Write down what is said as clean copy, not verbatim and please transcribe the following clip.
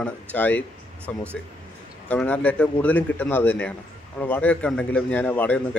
ചായയും സമൂസയും. തമിഴ്നാട്ടിൽ ഏറ്റവും കൂടുതലും കിട്ടുന്നത് അത് തന്നെയാണ്. അവിടെ വടയൊക്കെ ഉണ്ടെങ്കിലും ഞാൻ ആ വടയൊന്നും.